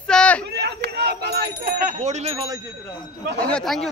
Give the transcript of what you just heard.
Body লই ফলাইছে। Thank you.